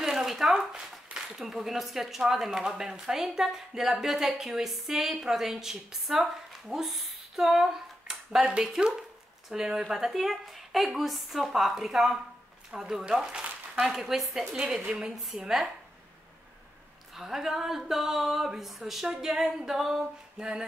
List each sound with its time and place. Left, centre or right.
0.0 s a sound: centre
1.1 s speech: centre
13.9 s speech: centre
17.1 s speech: centre